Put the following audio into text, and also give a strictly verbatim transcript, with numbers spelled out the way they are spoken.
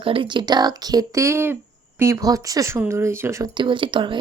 যেটা খেতে বীভৎস সুন্দর হয়েছিল, সত্যি বলছি তরকারি।